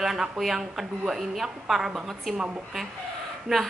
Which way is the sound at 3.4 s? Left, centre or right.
Centre.